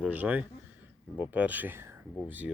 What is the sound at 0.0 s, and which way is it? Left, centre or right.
Speech, centre.